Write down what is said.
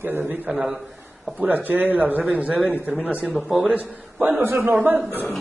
Que dedican a pura chela, al reven, reven y terminan siendo pobres. Bueno, eso es normal.